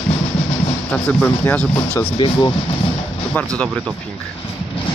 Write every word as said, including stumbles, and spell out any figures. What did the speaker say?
Tacy bębniarze podczas biegu to bardzo dobry doping.